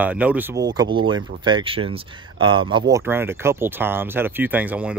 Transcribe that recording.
noticeable, a couple little imperfections. I've walked around it a couple times, had a few things I wanted to